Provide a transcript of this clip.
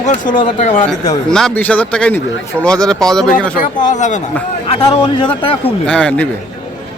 16,000 টাকা ভাড়া দিতে হবে। না, 20,000 টাকাই নিবে। 16,000-এ পাওয়া যাবে কিনা? 16,000 টাকা পাওয়া যাবে না, 18-19 হাজার টাকা খুব। হ্যাঁ, নিবে।